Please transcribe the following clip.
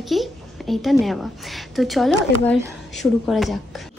কি এইটা নেওয়া। তো চলো এবার শুরু করা যাক।